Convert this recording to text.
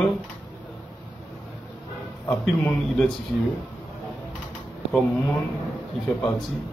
Anpil moun idantifye yo kòm moun ki fè pati.